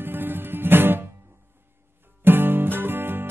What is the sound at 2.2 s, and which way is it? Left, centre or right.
Music, right.